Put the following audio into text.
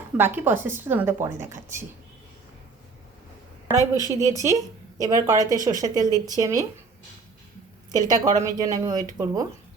বাকি প্রসেসটা তোমাদের পরে দেখাচ্ছি। কড়াই বসিয়ে দিয়েছি। এবার কড়াইতে সর্ষের তেল দিচ্ছি আমি। তেলটা গরমের জন্য আমি ওয়েট করব।